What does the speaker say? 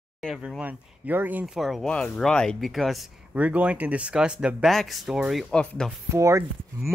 Everyone, you're in for a wild ride because we're going to discuss the backstory of the Ford.